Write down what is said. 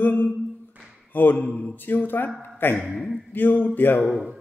Hương hồn siêu thoát cảnh điêu tiều.